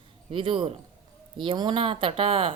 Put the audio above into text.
Vidur Yamuna